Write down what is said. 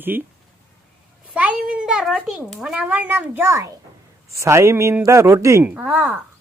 কি? Saim in the রোটিং, মানে আমার নাম জয়। Saim in the রোটিং। হ্যাঁ।